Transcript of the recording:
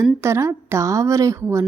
ನಂತರ ತಾವರೆ ಹೂವನ್ನು.